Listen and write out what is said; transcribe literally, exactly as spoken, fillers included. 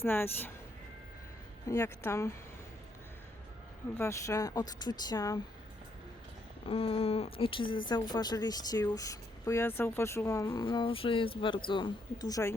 Znać, jak tam wasze odczucia mm, i czy zauważyliście już, bo ja zauważyłam, no, że jest bardzo duża.